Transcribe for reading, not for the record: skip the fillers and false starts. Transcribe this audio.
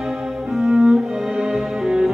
(no speech)